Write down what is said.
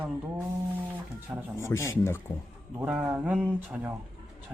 도 괜찮아졌는데 훨씬 낫고. 노랑은 전혀.